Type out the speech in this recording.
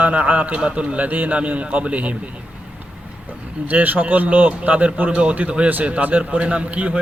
আকিবাতুল্লাযীনা মিন ক্বাবলিহিম, যে সকল লোক তাদের পূর্বে অতীত হয়েছে তাদের পরিণাম কি।